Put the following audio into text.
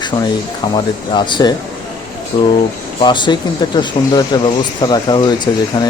এই খামারে আছে। তো পাশেই কিন্তু একটা সুন্দর একটা ব্যবস্থা রাখা হয়েছে, যেখানে।